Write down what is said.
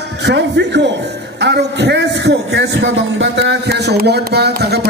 Trophy-ko aro cash-ko, cash-ba bang·bata, cash award-ba tangka.